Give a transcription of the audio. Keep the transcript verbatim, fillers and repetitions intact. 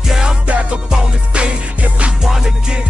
Yeah, I'm back up on the scene. If you wanna get